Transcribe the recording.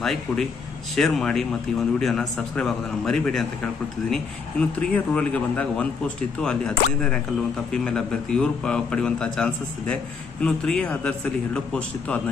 Like ಕೊಡಿ, share ಮಾಡಿ ಮತ್ತು ಈ ಒಂದು ವಿಡಿಯೋನ ಸಬ್ಸ್ಕ್ರೈಬ್ ಆಗೋದನ್ನು ಮರಿಬೇಡಿ ಅಂತ ಕೇಳ್ಕೊಳ್ತಿದ್ದೀನಿ. ಇನ್ನು 3A ರೂರಲ್ಗೆ ಬಂದಾಗ 1 ಪೋಸ್ಟ್ ಇತ್ತು. ಅಲ್ಲಿ 15ನೇ ರ್ಯಾಂಕಲ್ಲಿರುವಂಥ ಫಿಮೇಲ್ ಅಭ್ಯರ್ಥಿ ಇವರು ಪಡೆಯುವಂಥ ಚಾನ್ಸಸ್ ಇದೆ. ಇನ್ನು 3A ಅದರ್ಸಲ್ಲಿ 2 ಪೋಸ್ಟ್ ಇತ್ತು. ಅದನ್ನ